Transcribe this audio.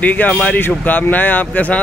ठीक है, हमारी शुभकामनाएं आपके साथ।